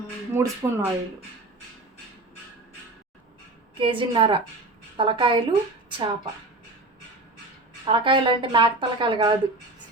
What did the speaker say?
3 స్పూన్లు ఆయిల్, కేజీన్నర తలకాయలు చేప. తలకాయలు అంటే మేక తలకాయలు కాదు.